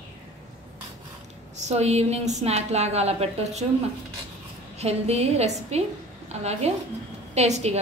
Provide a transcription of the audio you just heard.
So evening snack లాగా అలా పెట్టొచ్చు. హెల్దీ రెసిపీ, అలాగే టేస్టీగా.